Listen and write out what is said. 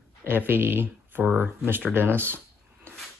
FE for Mr. Dennis.